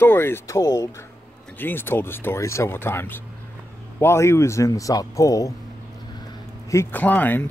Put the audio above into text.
Story is told, and Gene's told the story several times. While he was in the South Pole, he climbed.